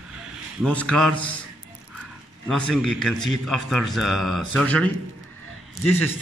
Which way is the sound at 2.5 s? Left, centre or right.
Centre.